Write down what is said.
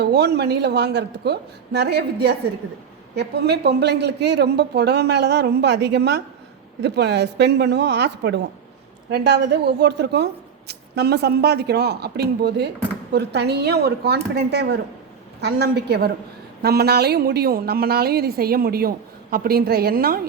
Own மணியில் வாங்குறதுக்கும் நிறைய வித்தியாசம் இருக்குது. எப்போவுமே பொம்பளைங்களுக்கு ரொம்ப புடவை மேலே தான் ரொம்ப அதிகமாக இது ஸ்பெண்ட் பண்ணுவோம், ஆசைப்படுவோம். ரெண்டாவது, ஒவ்வொருத்தருக்கும் நம்ம சம்பாதிக்கிறோம் அப்படிங்கும்போது ஒரு தனியாக ஒரு கான்ஃபிடென்ட்டே வரும், தன்னம்பிக்கை வரும். நம்மளாலையும் முடியும், நம்மளாலையும் இதை செய்ய முடியும் அப்படின்ற எண்ணம்.